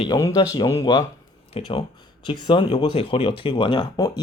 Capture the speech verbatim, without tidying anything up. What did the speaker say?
영 다시 영과 그렇죠? 직선 요것의 거리 어떻게 구하냐? 어?